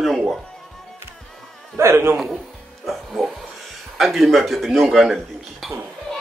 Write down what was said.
Réunion wa? Nda réunion mugu. Ah, bon. An ke yime ke réunion ga na linki.